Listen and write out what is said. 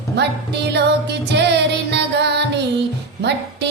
మట్టిలోకి చేరిన గాని మట్టి.